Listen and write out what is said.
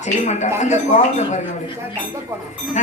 செய்ய மாட்டான். அந்த கோபத்தை பாருங்க அவளுக்கு. தங்க குணம்.